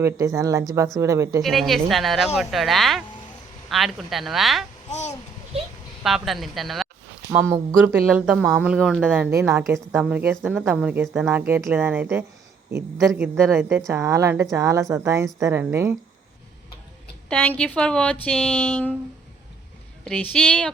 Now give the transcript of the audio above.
పెట్టేశాను, lunch box కూడా ఏం పెట్టేశానండి. చేస్తానవరా పొట్టోడా? ఆడుకుంటానవా? పాపడం తింటానవా? మా ముగ్గురు పిల్లలతో మామూలుగా ఉండదండి. నాకేస్తే తమ్మునికి వేస్తున్నా, తమ్మునికి వేస్తా నాకేయట్లేదు అని అయితే ఇద్దరికిద్దరు అయితే చాలా అంటే చాలా సతాయిస్తారండి. Thank you for watching. Rishi.